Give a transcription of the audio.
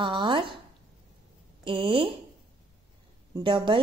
R A.